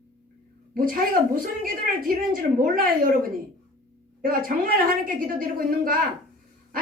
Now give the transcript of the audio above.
뭐 자기가 무슨 기도를 드리는지를 몰라요, 여러분이. 내가 정말 하나님께 기도드리고 있는가?